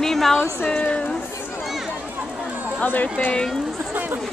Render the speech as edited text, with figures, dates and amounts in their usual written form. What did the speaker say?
Minnie Mouses, other things.